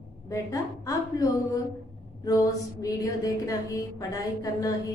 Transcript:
बेटा, आप लोग रोज वीडियो देखना है, पढ़ाई करना है।